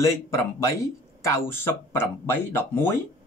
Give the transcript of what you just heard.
លេខ8 98 11។